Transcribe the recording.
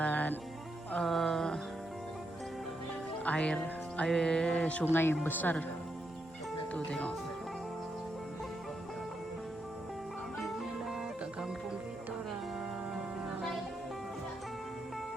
Air sungai besar. Tu tengok. Inilah kat kampung kita orang.